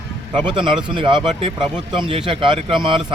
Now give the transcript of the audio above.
ప్రభుత్వం నడుస్తుంది కాబట్టి ప్రభుత్వం చేసే కార్యక్రమాలు.